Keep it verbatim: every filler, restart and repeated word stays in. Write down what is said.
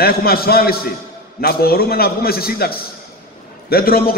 Έχουμε ασφάλιση, να μπορούμε να βγούμε στη σύνταξη. Δεν τρομοκρατούμε.